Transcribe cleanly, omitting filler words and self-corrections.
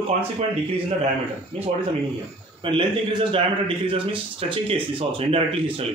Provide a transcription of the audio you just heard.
Consequent decrease in the diameter. Means what is the meaning here? When length increases, diameter decreases, means stretching case. This also indirectly he is telling.